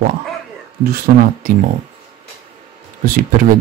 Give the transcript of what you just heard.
Qua, giusto un attimo, così per vedere.